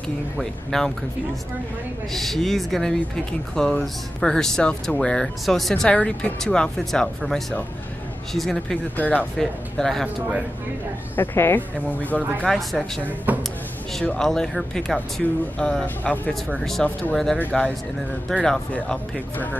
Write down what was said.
Wait, now I'm confused. She's gonna be picking clothes for herself to wear. So since I already picked two outfits out for myself, she's gonna pick the third outfit that I have to wear. Okay. And when we go to the guys section, I'll let her pick out two outfits for herself to wear that are guys, and then the third outfit I'll pick for her.